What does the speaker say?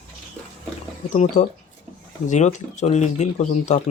প্রথমত 0 থেকে 40 দিন পর্যন্ত।